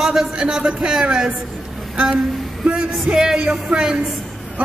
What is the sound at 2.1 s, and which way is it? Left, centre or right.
Music, right.